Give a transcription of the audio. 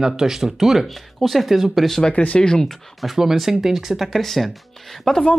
Na tua estrutura, com certeza o preço vai crescer junto, mas pelo menos você entende que você está crescendo. Plataforma.